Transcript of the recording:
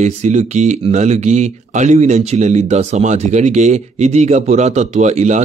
ಸಿಲುಕಿ ನಲುಗಿ ಅಳಿವಿನಂಚಿನಲ್ಲಿದ್ದ ಸಮಾಧಿಗಳಿಗೆ ಇದೀಗ ಪುರಾತತ್ವ ಇಲಾಖೆ.